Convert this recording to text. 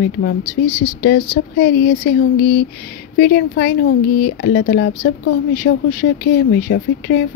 मेरी तमाम sweet sisters सब खैरियत से होंगी, fit and fine होंगी। अल्लाह ताला आप सबको हमेशा खुश रखे, हमेशा फिट रहें।